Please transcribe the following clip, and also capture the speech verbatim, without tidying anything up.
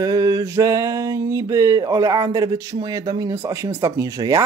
Że niby oleander wytrzymuje do minus osiem stopni, że ja?